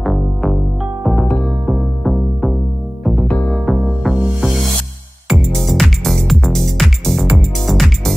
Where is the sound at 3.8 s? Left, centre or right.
Centre.